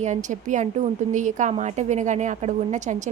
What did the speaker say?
అని చెప్పి అంటూ ఉంటుంది. ఇక ఆ మాట వినగానే అక్కడ ఉన్న చంచల.